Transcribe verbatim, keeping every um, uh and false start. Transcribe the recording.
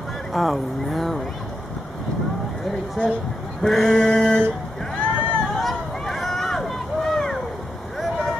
Oh no. Ready, set,